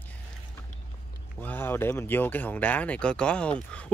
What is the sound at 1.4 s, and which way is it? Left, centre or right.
Speech, centre.